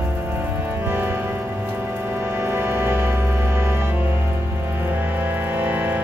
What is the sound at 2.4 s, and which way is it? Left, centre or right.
Music, right.